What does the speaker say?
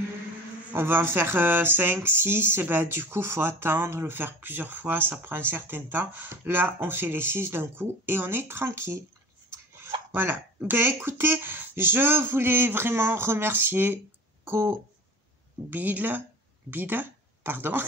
On va en faire 5, 6, et ben du coup, faut attendre, le faire plusieurs fois, ça prend un certain temps. Là, on fait les 6 d'un coup et on est tranquille. Voilà. Ben écoutez, je voulais vraiment remercier Bide, pardon.